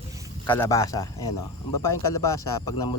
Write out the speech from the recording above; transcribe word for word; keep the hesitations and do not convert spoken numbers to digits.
Kalabasa. Ayan o. Ang babaeng kalabasa, pag namulaklak,